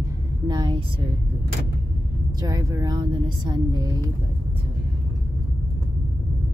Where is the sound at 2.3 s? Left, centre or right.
Centre.